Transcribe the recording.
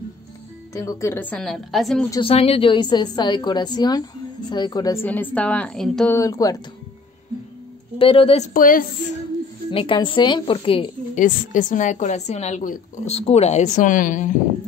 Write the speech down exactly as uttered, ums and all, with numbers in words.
Tengo que resanar. Hace muchos años yo hice esta decoración. Esa decoración estaba en todo el cuarto. Pero después me cansé porque es, es una decoración algo oscura. Es un,